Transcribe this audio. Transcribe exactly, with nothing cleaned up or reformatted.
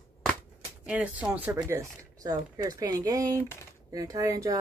And it's on separate disc. So here's Pain and Gain, then Italian Job.